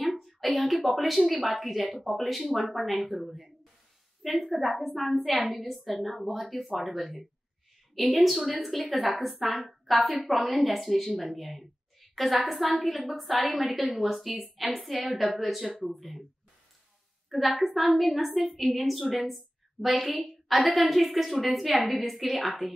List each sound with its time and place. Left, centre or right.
0.0 s a woman's voice: centre
17.3 s a woman's voice: centre